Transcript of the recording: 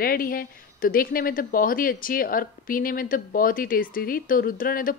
Ready है। तो देखने में तो बहुत ही अच्छी है और पीने में तो बहुत ही टेस्टी थी। तो रुद्र ने तो।